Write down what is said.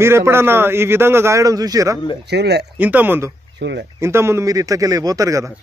మీరు ఎప్పుడన్నా ఈ విధంగా గాయడం చూసిరా? చూడలే. ఇంత ముందు చూడలే. ఇంత ముందు మీరు ఇట్లకెళ్ళి పోతారు కదా.